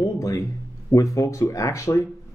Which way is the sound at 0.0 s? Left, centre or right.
Left.